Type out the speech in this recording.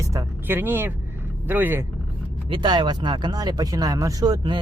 Місто Чернігів. Друзі, вітаю вас на каналі. Починаємо маршрут. Не